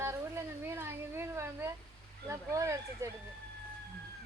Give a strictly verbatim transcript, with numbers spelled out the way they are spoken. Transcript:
வேறு ஊரில் இந்த மீன் வாங்கி மீன் குழம்பு எல்லாம் போர் அடிச்சு எடுக்கு.